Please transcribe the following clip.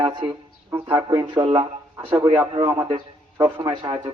আছি এবং থাকবো ইনশাল্লাহ। আশা করি আপনারাও আমাদের সবসময় সাহায্য।